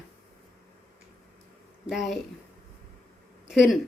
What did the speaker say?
ได้ ขึ้น